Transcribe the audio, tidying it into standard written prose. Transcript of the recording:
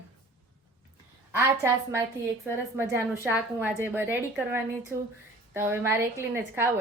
આ છાશમાંથી એક સરસ મજાનું શાક હું આજે રેડી કરવાની છું. તો હવે મારે એકલીને જ ખાવું.